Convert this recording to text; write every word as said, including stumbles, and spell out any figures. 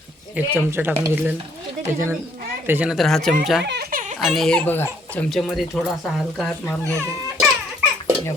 एक चमचा टाकून घेतलेला. त्याच्यानंतर त्याच्यानंतर हा चमचा आणि हे बघा, चमच्यामध्ये थोडासा हलका हात मारून घ्यायचा.